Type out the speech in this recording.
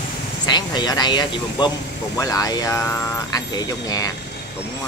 Sáng thì ở đây chị Bùm Bum cùng với lại anh chị trong nhà cũng.